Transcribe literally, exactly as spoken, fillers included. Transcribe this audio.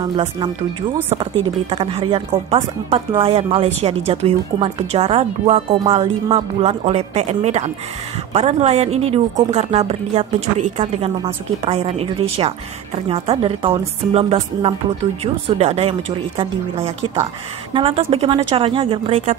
sembilan ratus enam puluh tujuh, seperti diberitakan harian Kompas, empat nelayan Malaysia dijatuhi hukuman penjara dua koma lima bulan oleh P N Medan. Para nelayan ini dihukum karena berniat mencuri ikan dengan memasuki perairan Indonesia. Ternyata dari tahun seribu sembilan ratus enam puluh tujuh sudah ada yang mencuri ikan di wilayah kita. Nah, lantas bagaimana caranya agar mereka